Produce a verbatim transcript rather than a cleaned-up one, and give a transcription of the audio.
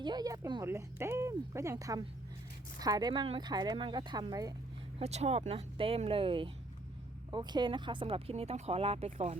เยอะแยะไปหมดเลย เต็มก็ยังทำ ขายได้มั่งไม่ขายได้มั่งก็ทำไว้เพราะชอบนะ เต็มเลย โอเคนะคะสำหรับคลิปนี้ต้องขอลาไปก่อน